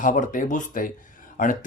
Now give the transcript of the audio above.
घाबरते, बुजते आणि.